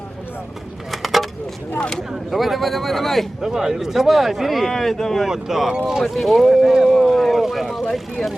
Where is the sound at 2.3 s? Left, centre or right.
Centre.